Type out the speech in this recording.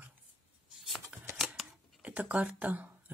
Это карта.